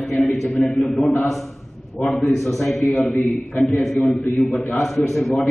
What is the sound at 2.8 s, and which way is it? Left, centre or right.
Speech, left.